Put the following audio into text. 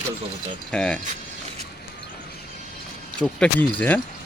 কবুতর। হ্যাঁ, চোখটা কি হয়েছে? হ্যাঁ।